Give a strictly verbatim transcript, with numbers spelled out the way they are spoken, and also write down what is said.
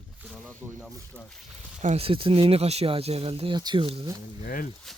Buralarda oynamışlar. Ha, sırtının neyini kaşıyor ağacı herhalde. Yatıyor orada da. Gel gel.